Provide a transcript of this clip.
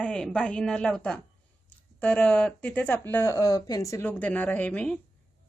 आहे बाही न लावता, तर तिथेच आपलं फॅन्सी लुक देणार आहे मी.